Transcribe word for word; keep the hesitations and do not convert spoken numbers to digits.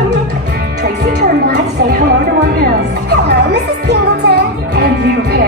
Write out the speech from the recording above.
Tracy Turnblad, say hello to our guests. Hello, Missus Pingleton. And you,